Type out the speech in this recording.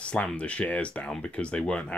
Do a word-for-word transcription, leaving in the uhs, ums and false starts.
Slammed the shares down because they weren't